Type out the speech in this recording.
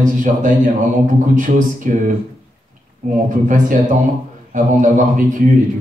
Jordagne, il y a vraiment beaucoup de choses où on ne peut pas s'y attendre avant d'avoir vécu et du